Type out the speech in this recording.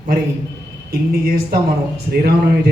మరి ఇన్ని చేస్తాం మనం శ్రీరామనవమి.